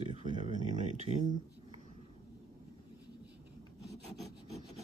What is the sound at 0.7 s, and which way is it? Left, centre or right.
Speech, right.